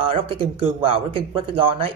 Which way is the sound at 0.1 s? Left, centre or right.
Right.